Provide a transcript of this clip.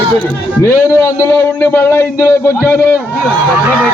నేను అందులో ఉండి మళ్ళా ఇందులోకి వచ్చాను.